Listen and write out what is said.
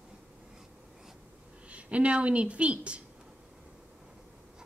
And now we need feet.